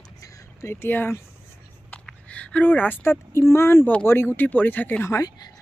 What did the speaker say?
এতিয়া আৰু ৰাস্তাত ইমান বগৰী গুটি পৰি থাকে নহয়।